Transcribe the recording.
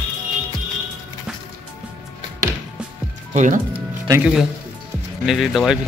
हो गया ना, thank you भैया। मेरी दवाई भी।